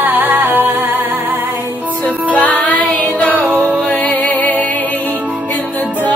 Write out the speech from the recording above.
To find a way in the